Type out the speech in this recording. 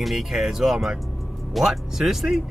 In the UK as well. I'm like, what? Seriously?